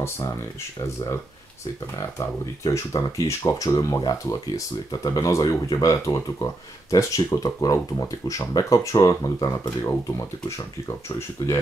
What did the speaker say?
Használni, és ezzel szépen eltávolítja, és utána ki is kapcsol önmagától a készülék. Tehát ebben az a jó, hogyha beletoltuk a tesztcsíkot, akkor automatikusan bekapcsol, majd utána pedig automatikusan kikapcsol. És itt ugye.